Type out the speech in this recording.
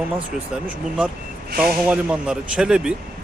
Performans göstermiş. Bunlar TAV Havalimanları, Çelebi.